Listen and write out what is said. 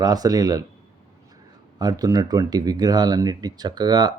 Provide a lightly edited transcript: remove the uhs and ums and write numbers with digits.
రాసలీలలు ఆడుతున్నటువంటి విగ్రహాలన్నింటినీ చక్కగా.